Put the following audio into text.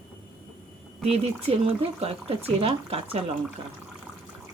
দিয়ে দিচ্ছি এর মধ্যে কয়েকটা চেরা কাঁচা লঙ্কা।